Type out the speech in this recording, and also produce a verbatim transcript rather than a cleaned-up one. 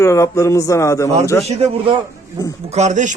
Araplarımızdan Adem amca. Kardeşi de burada. Bu, bu kardeş.